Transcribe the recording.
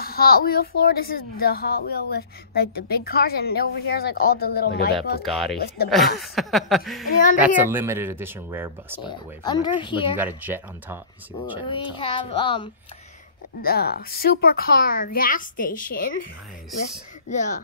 Hot Wheel floor. This is the Hot Wheel with like the big cars, and over here is like all the little Look at that Bugatti. With the bus. And under here, That's a limited edition rare bus, by the way. Under here, look, you got a jet on top. You see the jet on top, we have too. The supercar gas station. Nice. With the